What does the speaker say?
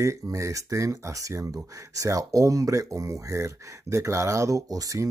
Me estén haciendo, sea hombre o mujer, declarado o sin.